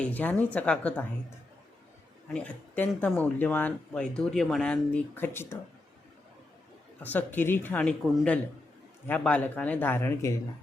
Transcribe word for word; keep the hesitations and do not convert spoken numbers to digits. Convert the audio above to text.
तेजाने चकाकत आहेत आणि अत्यंत मौल्यवान वैदूर्यमण्यांनी खचित असं किरीट आणि कुंडल ह्या बालकाने धारण केलेलं आहे.